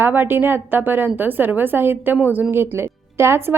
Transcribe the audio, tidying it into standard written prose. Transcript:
वाटीने आत्तापर्यंत सर्व साहित्य मोजून घेतले. त्याच.